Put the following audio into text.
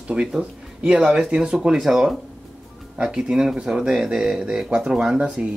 Tubitos. Y a la vez tiene su ecualizador. Aquí tiene un ecualizador de 4 bandas y